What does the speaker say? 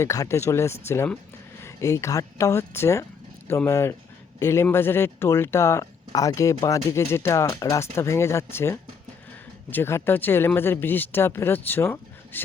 ঘাটে চলে এসেছিলাম। এই ঘাটটা হচ্ছে তোমার এলেমবাজারের টোলটা আগে বাঁদিকে যেটা রাস্তা ভেঙে যাচ্ছে, যে ঘাটটা হচ্ছে এলেমবাজার ব্রিজটা পেরোচ্ছ।